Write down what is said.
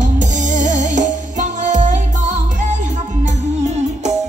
អើយបងអើយបងអើយហត់ណាស់។